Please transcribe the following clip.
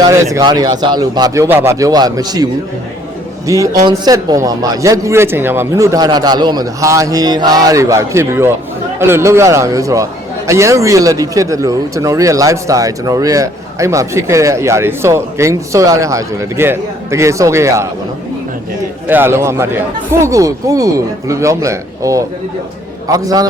ရတဲ့စကားတွေအစားအဲ့လိုဘာပြောပါဘာပြောပါမရှိဘူး။ဒီ on set ပေါ်မှာမှရိုက်ကူးတဲ့ချိန်ကျမှမင်းတို့ဒါဒါဒါလို့မှဟာဟင်းဟာတွေပါဖြစ်ပြီးတော့အဲ့လိုလုပ်ရတာမျိုးဆိုတော့အရမ်း reality ဖြစ်တယ်လို့ကျွန်တော်တို့ရဲ့ lifestyle ကျွန်တော်တို့ရဲ့အဲ့မှာဖြစ်ခဲ့တဲ့အရာတွေဆော့ game ဆော့ရတဲ့ဟာဆိုလည်းတကယ်တကယ်ဆော့ခဲ့ရတာပေါ့နော် ဟုတ်တယ်။ အဲ့ဒါလုံးဝအမှတ်တရကိုကိုကိုကိုဘယ်လိုပြောမလဲဟိုအားကစား။